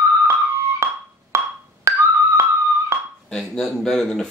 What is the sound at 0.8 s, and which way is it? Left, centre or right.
Wood block, right.